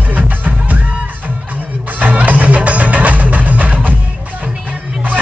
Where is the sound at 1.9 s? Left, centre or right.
Right.